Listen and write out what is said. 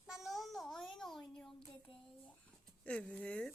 Ben onunla oyun oynuyorum dedeye. Evet.